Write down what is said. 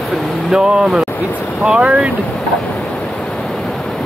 Phenomenal. It's hard.